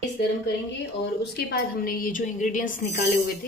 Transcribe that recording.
गरम करेंगे और उसके बाद हमने ये जो इंग्रेडिएंट्स निकाले हुए थे।